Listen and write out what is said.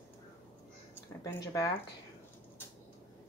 Can I bend you back?